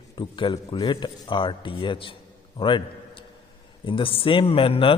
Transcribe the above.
to calculate RTH. Alright. In the same manner,